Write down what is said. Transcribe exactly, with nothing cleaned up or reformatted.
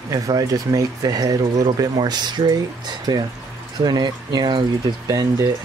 If I just make the head a little bit more straight, so yeah, so then it, you know, you just bend it.